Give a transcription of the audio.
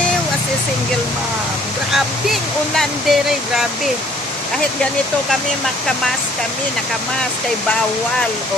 As a single mom. Grabing ulan dire, grabe. Kahit ganito kami, makamas kami, nakamas kay bawal.